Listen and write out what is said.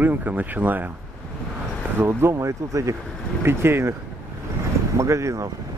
Рынка начинаем. Этого дома и тут этих питейных магазинов.